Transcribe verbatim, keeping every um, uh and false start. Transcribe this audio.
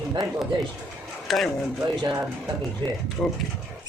થાય તો જઈશ. કાંઈ વાંધો. પૈસા તકલીફ છે. ઓકે.